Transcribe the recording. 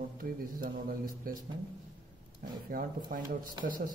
Node 3, this is anodal displacement. And if you want to find out stresses